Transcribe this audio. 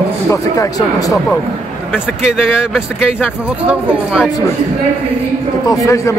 Toen dacht ik, kijk, zo kan stappen ook. De beste gayzaak van Rotterdam volgens mij. Absoluut. Ik heb al vreselijk.